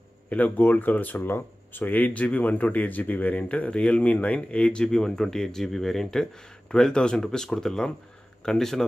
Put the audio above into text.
இல்லை gold colour சொல்லலாம். So 8 GB 128 GB variant, Realme 9 8 GB 128 GB variant, 12,000 rupees கொடுத்துடலாம். Condition.